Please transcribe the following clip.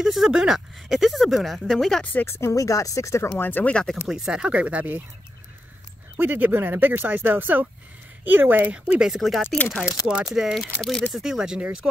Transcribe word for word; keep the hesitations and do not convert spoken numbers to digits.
This is a Boona. If this is a Boona, then we got six and we got six different ones and we got the complete set. How great would that be? We did get Boona in a bigger size though, so either way, we basically got the entire squad today. I believe this is the legendary squad.